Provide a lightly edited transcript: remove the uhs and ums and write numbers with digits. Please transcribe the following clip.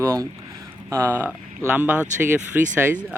এবং লম্বা হচ্ছে গিয়ে ফ্রি সাইজ।